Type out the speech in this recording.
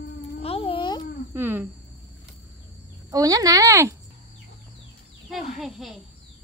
Ừ. Ủa nhá nè này. Hey hey hey.